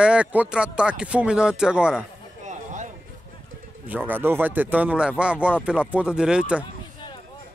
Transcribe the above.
É contra-ataque fulminante agora. O jogador vai tentando levar a bola pela ponta direita.